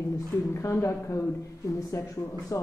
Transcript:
The Student Conduct Code in the sexual assault.